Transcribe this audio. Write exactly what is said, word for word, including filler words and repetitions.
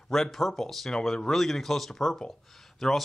red purples, you know, where they're really getting close to purple. They're also